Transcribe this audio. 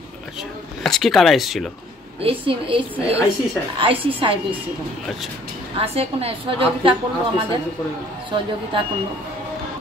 আচ্ছা, আজকে কারা এসেছিল? এসি আইসি সাহেব এসেছিল। আচ্ছা। আসে কোনো সহযোগিতা করলো, আমাদের সহযোগিতা করলো।